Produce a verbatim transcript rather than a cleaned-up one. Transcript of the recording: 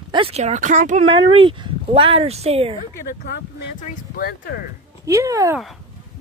Let's get our complimentary ladder stair. Let's get a complimentary splinter. Yeah.